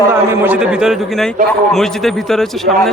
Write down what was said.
আমি মসজিদের ভিতরে ঢুকি নাই, মসজিদের ভিতরে হচ্ছে সামনে।